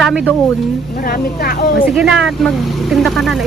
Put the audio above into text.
Marami doon. Marami tao. O, sige na at magtinda ka na.